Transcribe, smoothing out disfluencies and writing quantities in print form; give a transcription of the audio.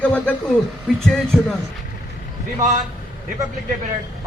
వద్దకు విచ్చేయుచున్నారు. Shriman, Republic Day parade.